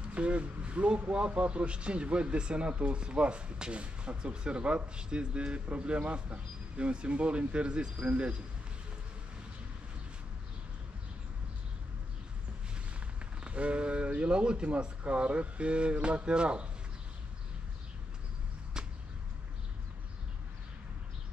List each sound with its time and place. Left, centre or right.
0.1 s speech: right
13.0 s speech: right
18.8 s a sound: centre